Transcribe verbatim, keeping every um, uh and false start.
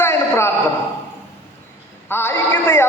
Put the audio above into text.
ఆయన ప్రార్థన. ఆ ఐక్యత.